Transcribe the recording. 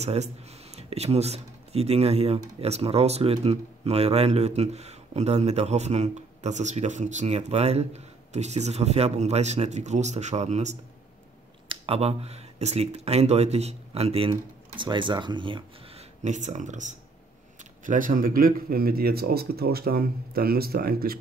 Das heißt, ich muss die Dinger hier erstmal rauslöten, neu reinlöten und dann mit der Hoffnung, dass es wieder funktioniert, weil durch diese Verfärbung weiß ich nicht, wie groß der Schaden ist. Aber es liegt eindeutig an den zwei Sachen hier, nichts anderes. Vielleicht haben wir Glück, wenn wir die jetzt ausgetauscht haben, dann müsste eigentlich